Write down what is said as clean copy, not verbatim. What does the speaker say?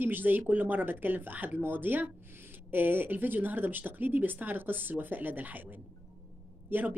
مش زي كل مرة بتكلم في أحد المواضيع. الفيديو النهاردة مش تقليدي، بيستعرض قصص الوفاء لدى الحيوان. يا رب.